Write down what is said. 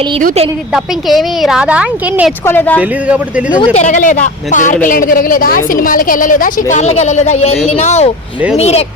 తెలీదు తెలీదు తప్ప ఇంకేమీ రాదా? ఇంకేం నేర్చుకోలేదా? తెలియదు కాబట్టి తెలియదు. నువ్వు తిరగలేదా? నేను పార్కులు తిరగలేదు. తిరగలేదా? లేదు. సినిమాలకు వెళ్ళలేదా? షికార్లకు వెళ్ళలేదా? లేదు. వెళ్ళినావు. లేదు. మీరు.